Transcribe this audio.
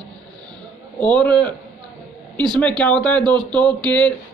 और इसमें क्या होता है दोस्तों कि